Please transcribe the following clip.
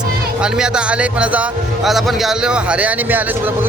आणि मी आता आले पण आता आज आपण गेलो हरे आणि मी आले सोबत बघू.